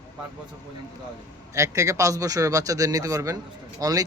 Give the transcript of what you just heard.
5 বছর পর্যন্ত দেওয়া যাবে। 1 থেকে 5 বছরের বাচ্চাদের নিতে পারবেন অনলি।